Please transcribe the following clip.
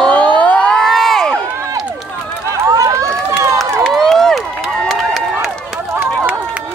ย